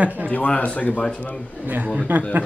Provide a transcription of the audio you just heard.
Do you want to say goodbye to them? Yeah.